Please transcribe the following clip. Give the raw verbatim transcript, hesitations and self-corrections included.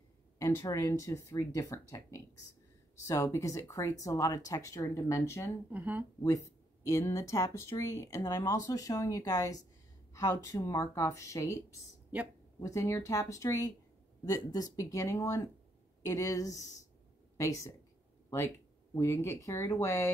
and turn it into three different techniques. So, because it creates a lot of texture and dimension Mm-hmm. within the tapestry. And then I'm also showing you guys how to mark off shapes Yep. within your tapestry. The, this beginning one, it is basic. Like, we didn't get carried away.